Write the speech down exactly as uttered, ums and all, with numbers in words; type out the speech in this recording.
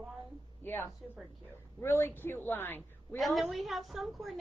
One. Yeah. Super cute. Really cute line. We also And then we have some coordinated.